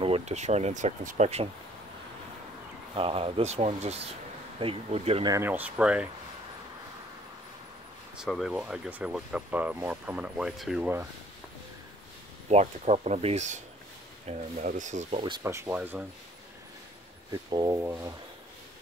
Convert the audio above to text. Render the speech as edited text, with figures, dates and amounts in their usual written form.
Would destroy an insect inspection. This one just, they would get an annual spray. So I guess they looked up a more permanent way to block the carpenter bees. And this is what we specialize in. People